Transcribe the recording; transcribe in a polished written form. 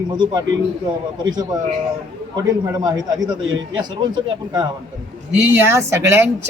मधू पाटील, परीक्षा पटेल मॅडम आहेत, अजितदादा आहेत, या सर्वांसाठी आपण काय आवाहन करणार? मी या सगळ्यांच्या.